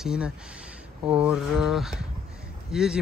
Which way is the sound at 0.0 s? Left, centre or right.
Centre.